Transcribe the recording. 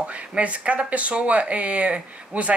Mas cada pessoa usa.